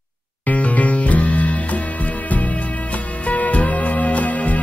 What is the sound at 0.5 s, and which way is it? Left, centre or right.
Music, left.